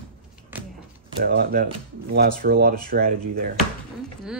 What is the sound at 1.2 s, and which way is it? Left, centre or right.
Speech, right.